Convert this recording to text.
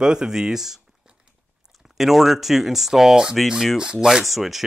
both of these in order to install the new light switch here.